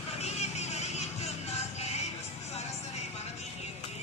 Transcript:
கொடியேந்தி வருகின்றோம் நாங்கள். கிறிஸ்து அரசரை மனதில் ஏந்தி.